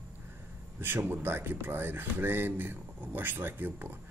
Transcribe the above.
Deixa eu mudar aqui para wireframe. Vou mostrar aqui um pouco.